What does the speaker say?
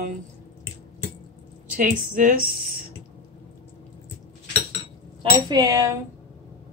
Taste this. Hi, fam.